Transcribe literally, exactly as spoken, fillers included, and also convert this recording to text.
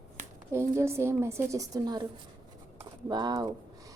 Angels ఏం message ఇస్తున్నారు? Wow.